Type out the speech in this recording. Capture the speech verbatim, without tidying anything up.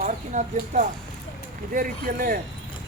ಪಾರ್ಕಿನಾದ್ಯಂತ ಇದೇ ರೀತಿಯಲ್ಲೇ.